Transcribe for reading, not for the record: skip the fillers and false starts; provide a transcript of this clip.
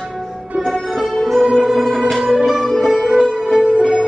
(no speech)